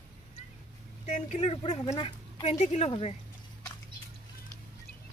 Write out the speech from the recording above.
10 কিলোর উপরে হবে না, 20 কিলো হবে।